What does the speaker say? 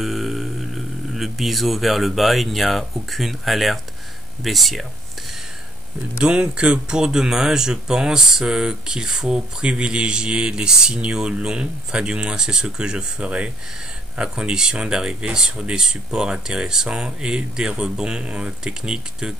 Le biseau vers le bas, il n'y a aucune alerte baissière. Donc pour demain, je pense qu'il faut privilégier les signaux longs, enfin du moins c'est ce que je ferai, à condition d'arriver sur des supports intéressants et des rebonds techniques de